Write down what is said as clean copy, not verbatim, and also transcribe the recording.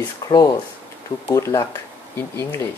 Is close to "good luck" in English.